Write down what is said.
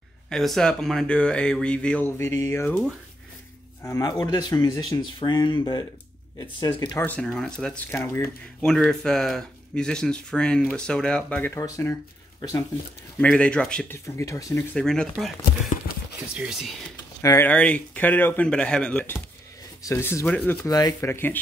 Hey, what's up? I'm gonna do a reveal video. I ordered this from Musician's Friend, but it says Guitar Center on it, so that's kind of weird. I wonder if Musician's Friend was sold out by Guitar Center or something. Or maybe they drop shipped it from Guitar Center because they ran out of the product. Conspiracy. All right, I already cut it open, but I haven't looked. So this is what it looked like, but I can't